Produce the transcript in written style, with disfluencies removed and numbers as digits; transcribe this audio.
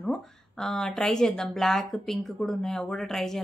Try చేద్దాం. Black, pink కూడా ఉన్నాయి, అవి కూడా ట్రై చేయాలి.